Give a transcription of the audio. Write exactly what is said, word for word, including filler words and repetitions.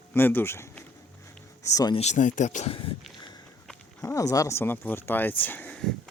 Не дуже сонячна і тепла. А зараз вона повертається.